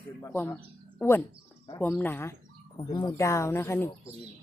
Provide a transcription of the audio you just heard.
ความอ้วนความหนาของหมูดาวนะคะนี่